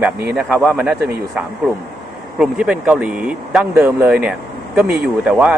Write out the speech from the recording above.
แบบนี้นะครับว่ามันน่าจะมีอยู่ 3 กลุ่ม กลุ่มที่เป็นเกาหลีดั้งเดิมเลยเนี่ยก็มีอยู่แต่ว่า